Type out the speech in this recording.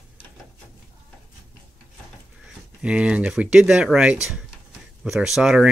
And if we did that right with our solder